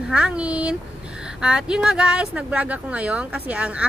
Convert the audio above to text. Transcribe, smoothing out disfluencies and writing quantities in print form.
Hangin. At yun nga guys, nag-vlog ako ngayon kasi ang